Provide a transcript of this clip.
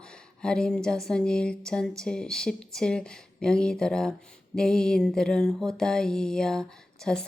하림 자손이 1017명이더라. 레위인들은 호다이야 자손.